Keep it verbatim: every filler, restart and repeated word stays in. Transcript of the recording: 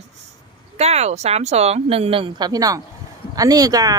เก้าสามสองหนึ่งหนึ่งค่ะพี่น้อง อันนี้ก็